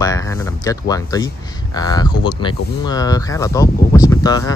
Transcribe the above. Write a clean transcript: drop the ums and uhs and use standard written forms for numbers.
3 ha, nó nằm chết qua một tí. Khu vực này cũng khá là tốt của Westminster ha.